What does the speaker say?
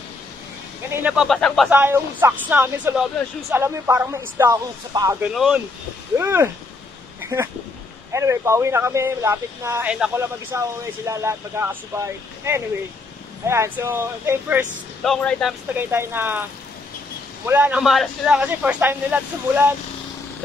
Kanina pa basang-basa yung socks namin sa loob ng shoes. Alam mo yun, parang may isda ako sa paa, ganun. Ugh. Anyway, pauwi na kami, malapit na. And ako lang mag-isa uwi, sila lahat magkakasabay. Anyway, ayan, so ito yung first long ride namin sa Tagaytay na mula na malas nila kasi first time nila sa mulan.